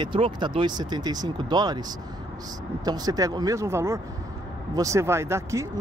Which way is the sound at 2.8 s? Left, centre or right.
Centre.